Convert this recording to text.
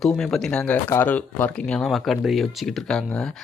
தூமே பார்த்தீங்கன்னா அங்கே காரு பார்க்கிங்கான உக்காந்து யோசிச்சுக்கிட்டு இருக்காங்க.